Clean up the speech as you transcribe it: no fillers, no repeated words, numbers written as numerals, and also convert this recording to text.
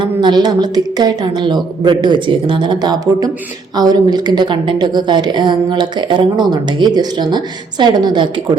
നല്ല നമ്മൾ തിക്കായിട്ടാണല്ലോ ബ്രെഡ് വെച്ചേക്കുന്നത്. അന്നേരം താപ്പോട്ടും ആ ഒരു മിൽക്കിന്റെ കണ്ടൻറ്റൊക്കെ കാര്യങ്ങളൊക്കെ ഇറങ്ങണമെന്നുണ്ടെങ്കിൽ ജസ്റ്റ് ഒന്ന് സൈഡൊന്ന് ഇതാക്കി കൊടുത്താൽ.